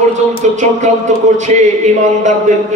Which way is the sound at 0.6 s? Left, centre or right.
Right.